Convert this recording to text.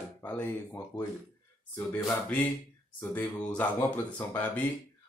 Fala aí alguma coisa. Se eu devo abrir, se eu devo usar alguma proteção para abrir.